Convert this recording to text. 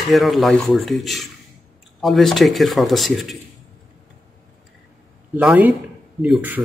Here are live voltage. Always take care for the safety. Line neutral.